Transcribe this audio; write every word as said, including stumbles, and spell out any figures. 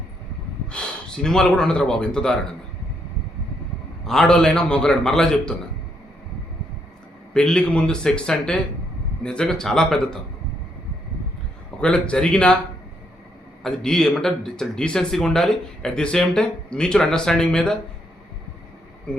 సినిమాలు కూడా ఉండదురా బాబు ఎంత దారుణంగా. ఆడోళ్ళైనా మొగలైనా, మరలా చెప్తున్నా, పెళ్ళికి ముందు సెక్స్ అంటే నిజంగా చాలా పెద్ద తప్పు. ఒకవేళ జరిగినా అది డీ ఏమంటారు, చాలా డీసెన్సీగా ఉండాలి. At the same time mutual understanding మీద.